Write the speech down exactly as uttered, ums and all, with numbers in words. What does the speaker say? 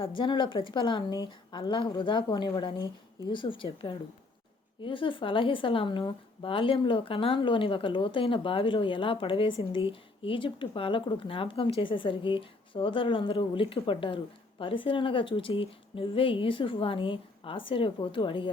సజ్జనుల ప్రతిఫలాన్ని అల్లాహ్ వృధా పోనివ్వడని యూసుఫ్ చెప్పాడు. యూసుఫ్ అలైహిస్సలాంను బాల్యంలో కనాన్ లోని ఒక లోతైన బావిలో ఎలా పడవేసిందీ ఈజిప్టు పాలకుడు జ్ఞాపకం చేసేసరికి సోదరులందరూ ఉలిక్కిపడ్డారు. పరిశీలనగా చూచి నువ్వే యూసుఫ్ వా అని ఆశ్చర్యపోతూ అడిగారు.